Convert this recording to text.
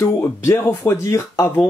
Bien refroidir avant.